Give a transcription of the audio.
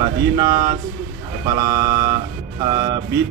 Dinas, kepala.